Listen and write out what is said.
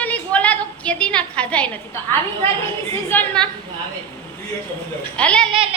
ગોલા તો કેદીના ખાધાય નથી, તો આવી ગરમીની સિઝનમાં હલે લે.